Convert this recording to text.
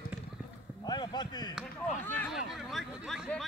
Ajmo, Pati!